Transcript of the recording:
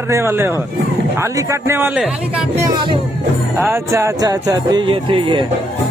करने वाले हो? आली काटने वाले? आली काटने वाले। अच्छा अच्छा अच्छा, ठीक है ठीक है।